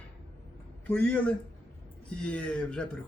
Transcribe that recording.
Поїли і вже приходили.